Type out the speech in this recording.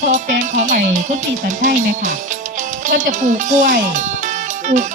พอแปลงของไอ้คุณพี่สัญชัยไหมค่ะ เพิ่นจะปลูกกล้วย ปลูก